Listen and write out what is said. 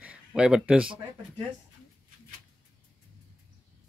Pokoknya pedes. Pokoknya pedes.